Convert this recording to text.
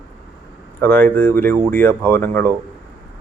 അതായത് വില കൂടിയ ഭവനങ്ങളോ.